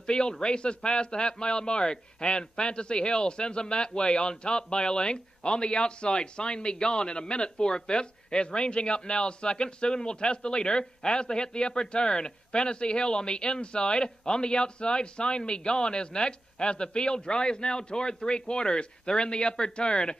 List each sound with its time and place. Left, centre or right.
0.0 s speech: left